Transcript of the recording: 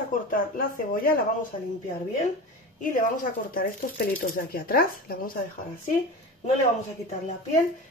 A cortar la cebolla, la vamos a limpiar bien y le vamos a cortar estos pelitos de aquí atrás, la vamos a dejar así, no le vamos a quitar la piel.